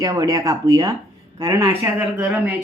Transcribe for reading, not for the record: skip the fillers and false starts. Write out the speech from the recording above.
वड्या कापूया, कारण अशा जर गरम.